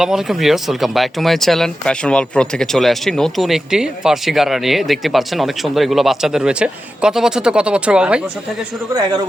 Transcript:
আসসালামু আলাইকুম viewers, welcome back to my channel Fashion World Pro থেকে চলে আসছি নতুন একটি ফার্সি গারারা নিয়ে। দেখতে পাচ্ছেন অনেক সুন্দর এগুলো বাচ্চাদের রয়েছে। কত বছর তো কত বছর বাবু ভাই? বছর থেকে শুরু করে 11।